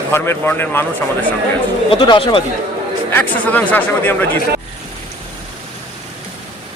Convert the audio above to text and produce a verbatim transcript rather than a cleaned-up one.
ধর্মের বর্ণের মানুষ আমাদের সঙ্গে আছে। কতটা আশাবাদী? একশো শতাংশ আশাবাদী আমরা জিতব।